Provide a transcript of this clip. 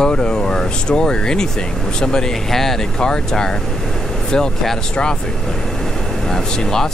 Photo or a story or anything where somebody had a car tire fail catastrophically. I've seen lots.